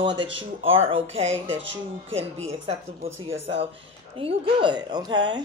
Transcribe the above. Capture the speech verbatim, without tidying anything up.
Knowing that you are okay, that you can be acceptable to yourself, and you good, okay?